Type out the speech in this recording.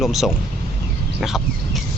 รวมส่ง นะครับ